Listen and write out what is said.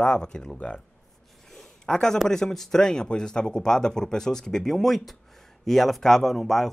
Aquele lugar. A casa parecia muito estranha, pois estava ocupada por pessoas que bebiam muito, e ela ficava num bairro.